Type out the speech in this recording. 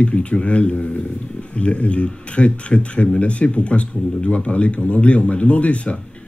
Culturelle, elle est très très très menacée. Pourquoi est-ce qu'on ne doit parler qu'en anglais? On m'a demandé ça.